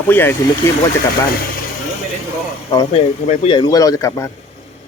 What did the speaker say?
ผู้ใหญ่สิเมื่อกี้บอกว่าจะกลับบ้าน ไม่ได้บอก อ๋อผู้ใหญ่ทำไมผู้ใหญ่รู้ว่าเราจะกลับบ้าน?